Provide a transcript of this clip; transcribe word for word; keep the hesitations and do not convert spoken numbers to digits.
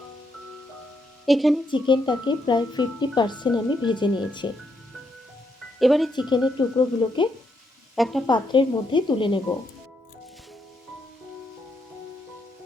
এখানে চিকেনটাকে প্রায় ফিফটি পারসেন্ট আমি ভেজে নিয়েছি। এবারে চিকেনের টুকরোগুলোকে একটা পাত্রের মধ্যে তুলে নেব।